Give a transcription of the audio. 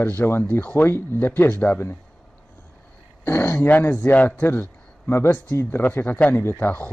بەرژەوەندی خۆی لە پێش دابنێ، یانێ زیاتر مەبەستی ڕەفیقەکانی بێ تا.